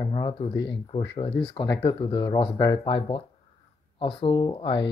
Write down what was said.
Camera to the enclosure. This is connected to the Raspberry Pi board. Also, I